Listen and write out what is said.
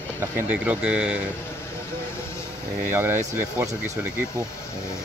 La gente creo que agradece el esfuerzo que hizo el equipo.